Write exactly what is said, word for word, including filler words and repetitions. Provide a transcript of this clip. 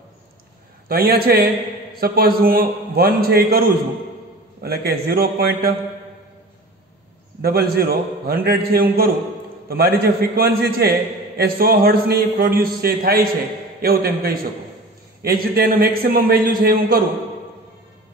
તો અહીંયા છે સપોઝ હું વન છે એ કરું છું, એટલે કે zero point double zero hundred છે હું કરું તો મારી જે ફ્રીક્વન્સી છે એ સો હર્ટ્સની પ્રોડ્યુસ છે થાય છે એવું તમે કહી શકો. એ જ રીતે એનું મેક્સિમમ વેલ્યુ છે એ હું કરું.